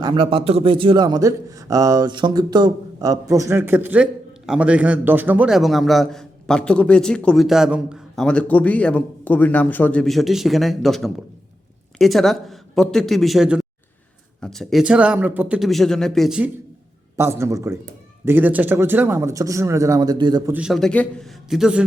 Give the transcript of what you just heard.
আমরা পার্থক্য পেয়েছি হলো আমাদের সংক্ষিপ্ত প্রশ্নের ক্ষেত্রে আমাদের এখানে 10 নম্বর এবং আমরা পার্থক্য পেয়েছি কবিতা এবং আমাদের কবি এবং কবির নাম সহ যে বিষয়টি সেখানে 10 নম্বর। এছাড়া প্রত্যেকটি বিষয়ের জন্য, আচ্ছা, এছাড়া আমরা প্রত্যেকটি বিষয়ের জন্য পেয়েছি 5 নম্বর করে। দেখিয়ে দেওয়ার চেষ্টা করেছিলাম আমাদের ছোটো শ্রেণীরা যারা আমাদের 2025 সাল থেকে তৃতীয় শ্রেণী।